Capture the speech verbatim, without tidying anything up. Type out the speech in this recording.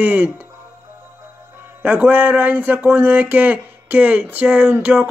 La guerra inizia con che, che c'è un gioco.